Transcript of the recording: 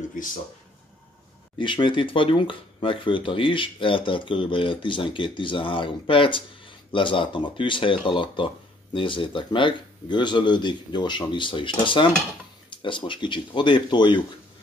Vissza. Ismét itt vagyunk, megfőtt a rizs, eltelt körülbelül 12-13 perc, lezártam a tűzhelyet alatta, nézzétek meg, gőzölődik, gyorsan vissza is teszem. Ezt most kicsit odébb toljuk.